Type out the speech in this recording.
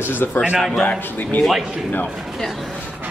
This is the first time we're actually meeting. Like it. No. Yeah.